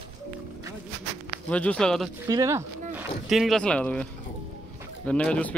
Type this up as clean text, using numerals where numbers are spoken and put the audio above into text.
वो जूस लगा दो, पी लेना, 3 गिलास लगा दो भैया गन्ने का जूस।